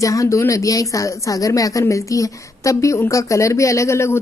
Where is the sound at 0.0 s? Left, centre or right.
Left.